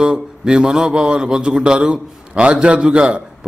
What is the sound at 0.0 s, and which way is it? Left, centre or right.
A man's voice, centre.